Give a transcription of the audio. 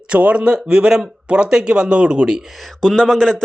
ചോർന്ന് വിവരം പുറത്തേക്ക് വന്നതോടുകൂടി കുന്നമംഗലത്ത്